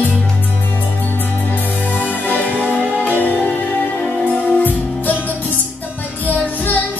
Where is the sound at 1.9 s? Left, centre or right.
Left.